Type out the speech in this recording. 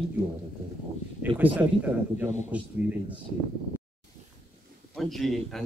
Migliore per voi e questa vita la dobbiamo costruire insieme. Oggi.